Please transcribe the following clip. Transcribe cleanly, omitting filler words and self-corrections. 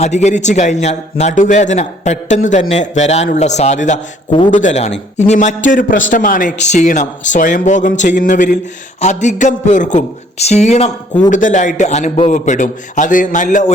അധികരിച്ചു കഴിഞ്ഞാൽ നടുവേദന പെട്ടെന്ന് തന്നെ വരാനുള്ള സാധ്യത കൂടുതലാണ്. ഇനി മറ്റൊരു പ്രശ്നമാണ് ക്ഷീണം. സ്വയംഭോഗം ചെയ്യുന്നവരിൽ അധികം പേർക്കും ക്ഷീണം കൂടുതലായിട്ട് അനുഭവപ്പെടും. അത് നല്ല